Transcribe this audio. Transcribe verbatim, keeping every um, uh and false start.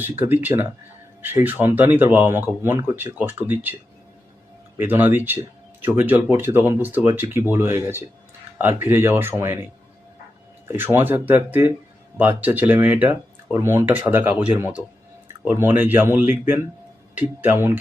শিক্ষা দিচ্ছে না, সেই সন্তানই তার বাবা মাকে অপমান করছে, কষ্ট দিচ্ছে, বেদনা দিচ্ছে, চোখের জল পড়ছে, তখন বুঝতে পারছে কী ভুল হয়ে গেছে, আর ফিরে যাওয়ার সময় নেই। তাই সময় থাকতে থাকতে বাচ্চা ছেলে মেয়েটা, ওর মনটা সাদা কাগজের মতো, ওর মনে যেমন লিখবেন ঠিক তেমন।